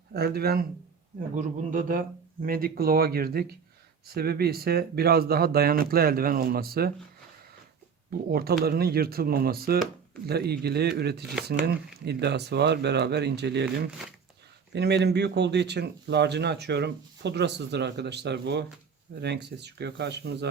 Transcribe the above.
Eldiven grubunda da Medic Glove'a girdik. Sebebi ise biraz daha dayanıklı eldiven olması. Bu ortalarının yırtılmaması ile ilgili üreticisinin iddiası var. Beraber inceleyelim. Benim elim büyük olduğu için large'ını açıyorum. Pudrasızdır arkadaşlar bu. Renksiz çıkıyor karşımıza.